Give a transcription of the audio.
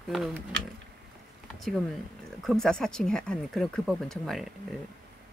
지금 검사 사칭한 그런 그 법은 정말.